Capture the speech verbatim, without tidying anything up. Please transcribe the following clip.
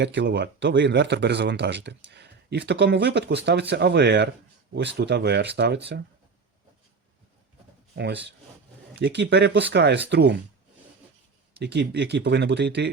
кіловат, то ви інвертор перезавантажите. І в такому випадку ставиться А В Р, ось тут А В Р ставиться. Ось. Який перепускає струм, який, який повинен бути йти.